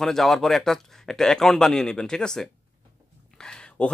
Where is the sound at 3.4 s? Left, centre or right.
Centre.